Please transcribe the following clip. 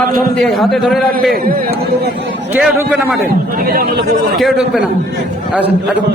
মাধ্যম দিয়ে হাতে ধরে রাখবে, কেউ ঢুকবে না মাঠে, কেউ ঢুকবে না।